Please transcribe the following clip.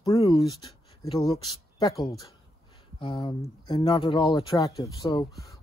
Bruised, it'll look speckled and not at all attractive. So